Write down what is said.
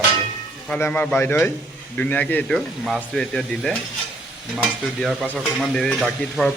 ইফালে আমাৰ বাইদেৱে ধুনীয়াকৈ এইটো মাছটো এতিয়া দিলে। মাছটো দিয়াৰ পাছত অকণমান দেৰি ঢাকি থোৱাৰ।